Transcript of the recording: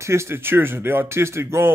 Autistic children, the autistic grown.